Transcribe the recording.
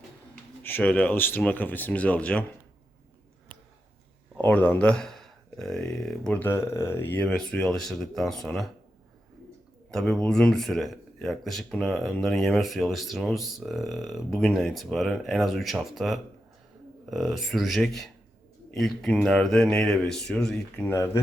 Şöyle alıştırma kafesimizi alacağım. Oradan da burada yeme suyu alıştırdıktan sonra, tabii bu uzun bir süre, yaklaşık buna onların yeme suyu alıştırmamız bugünden itibaren en az 3 hafta sürecek. İlk günlerde neyle besliyoruz? İlk günlerde